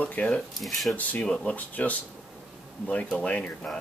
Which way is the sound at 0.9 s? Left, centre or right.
Left.